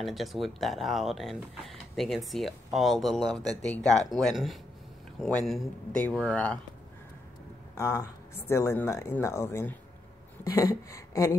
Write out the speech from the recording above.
Of just whip that out, and they can see all the love that they got when they were still in the oven.